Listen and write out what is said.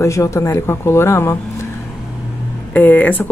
Da J. Nelly com a Colorama. Essa